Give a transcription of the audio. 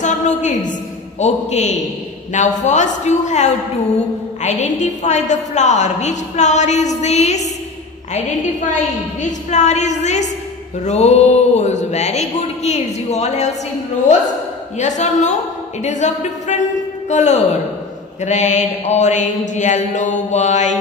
Or no, kids? Okay. Now first you have to identify the flower. Which flower is this? Identify it. Which flower is this? Rose. Very good, kids. You all have seen rose. Yes or no? It is of different color. Red, orange, yellow, white.